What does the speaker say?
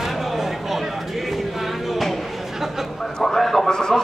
Correndo per non